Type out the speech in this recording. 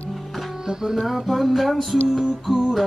Tak pernah pandang suku.